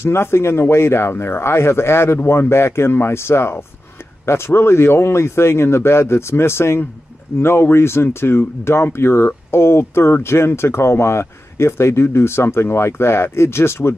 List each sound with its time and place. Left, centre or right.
0.0 s speech: left
7.3 s speech: left